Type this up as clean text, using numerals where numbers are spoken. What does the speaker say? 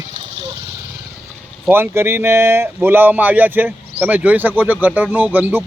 Phone કરીને બોલાવવામાં આવ્યા છે. તમે જોઈ શકો છો ગટરનું ગંદુ.